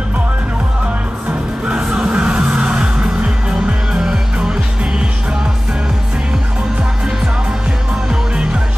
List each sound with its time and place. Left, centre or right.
1.7 s music: right